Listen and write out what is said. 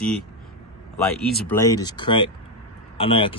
See, like each blade is cracked. I know y'all can.